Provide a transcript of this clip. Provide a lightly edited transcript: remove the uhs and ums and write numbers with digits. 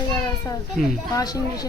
కదా sir. Washing machine.